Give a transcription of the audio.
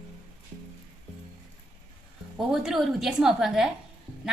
ஒவ்வொருத்தரும் ஒரு வித்தியாசமாக வைப்பாங்க.